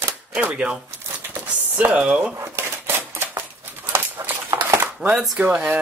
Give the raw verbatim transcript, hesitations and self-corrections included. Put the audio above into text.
There we go. So, let's go ahead.